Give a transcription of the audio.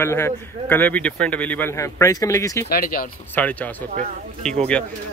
हैं, कलर भी different available हैं। प्राइस क्या मिलेगी इसकी? 450। 450 रुपये, ठीक हो गया।